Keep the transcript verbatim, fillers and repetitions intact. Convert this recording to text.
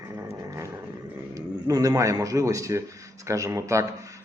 Ну, немає можливості, скажімо так.